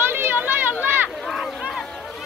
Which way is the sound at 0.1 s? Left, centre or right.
Right.